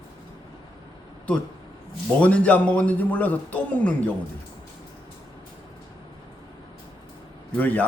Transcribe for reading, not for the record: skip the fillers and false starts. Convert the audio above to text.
또 먹었는지 안 먹었는지 몰라서 또 먹는 경우도 있고. 이거.